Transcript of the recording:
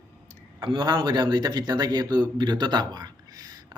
আমি ওখান কইরাম যে ইতা ফিতনা থাকি একটু বিরত থাকবা।